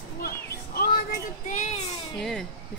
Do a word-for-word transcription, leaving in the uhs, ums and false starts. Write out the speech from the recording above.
What? Oh, they got there. Yeah.